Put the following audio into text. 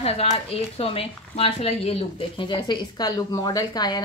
4100 में माशाल्लाह ये लुक देखें, जैसे इसका लुक मॉडल का आया।